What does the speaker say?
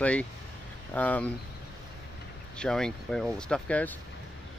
See, showing where all the stuff goes.